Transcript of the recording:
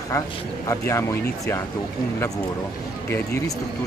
Abbiamo iniziato un lavoro che è di ristrutturazione.